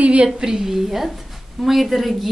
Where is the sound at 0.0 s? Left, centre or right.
Right.